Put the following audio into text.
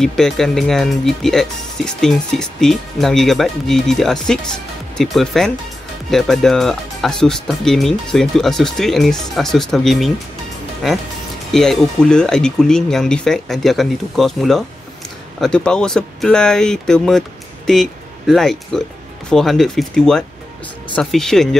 Dipairkan dengan GTX 1660 6GB GDDR6 triple fan daripada Asus TUF Gaming. So yang tu Asus Strix, yang ni Asus TUF Gaming. AIO cooler, ID cooling yang defect nanti akan ditukar semula. Atau power supply Thermaltake Light kot, 450 watt, sufficient je.